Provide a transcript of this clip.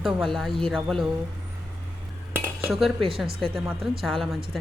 వల్ల ఈ రవ్వలో షుగర్ పేషెంట్స్కి అయితే మాత్రం చాలా మంచిదండి.